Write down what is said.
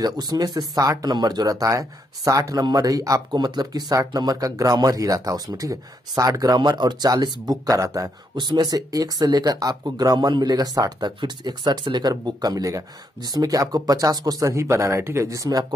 उसमें से 60 नंबर जो रहता है, 60 नंबर ही आपको मतलब कि 60 नंबर का ग्रामर ही रहता है उसमें, ठीक है। 60 ग्रामर और 40 बुक का रहता है। उसमें से 1 से लेकर आपको ग्रामर मिलेगा 60 तक, फिर 61 से लेकर बुक का मिलेगा, जिसमें कि आपको 50 क्वेश्चन ही बनाना है, ठीक है। जिसमें आपको